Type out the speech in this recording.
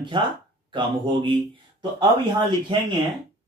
संख्या कम होगी। तो अब यहां लिखेंगे।